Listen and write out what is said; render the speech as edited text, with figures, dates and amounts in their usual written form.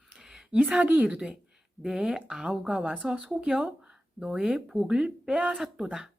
이삭이 이르되 내 아우가 와서 속여 너의 복을 빼앗았도다.